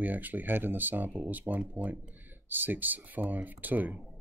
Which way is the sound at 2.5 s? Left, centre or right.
Right.